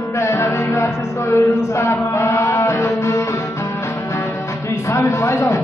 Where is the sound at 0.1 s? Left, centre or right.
Left.